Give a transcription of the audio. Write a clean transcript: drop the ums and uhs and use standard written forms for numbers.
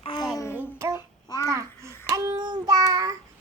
생일 축하합니다.